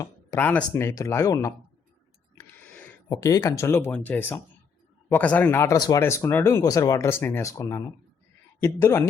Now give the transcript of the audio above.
ప్రాణ స్నేహితుల్లాగా ఉన్నాం. ఒకే కంచంలో భోంచేసాం. ఒకసారి నా డ్రెస్ వాడేసుకున్నాడు, ఇంకోసారి వాడి డ్రెస్ నేను వేసుకున్నాను. ఇద్దరు అన్ని.